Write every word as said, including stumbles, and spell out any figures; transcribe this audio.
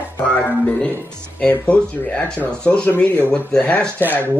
Five minutes and post your reaction on social media with the hashtag.